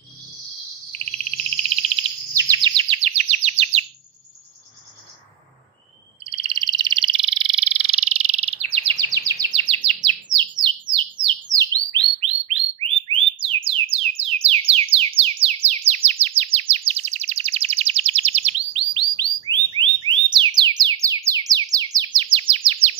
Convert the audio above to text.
(no speech)